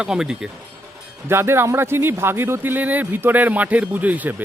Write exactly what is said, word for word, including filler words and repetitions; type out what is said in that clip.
কমিটিকে, যাদের আমরা চিনি ভাগীরথী লেনের ভিতরের মাঠের পুজো হিসেবে।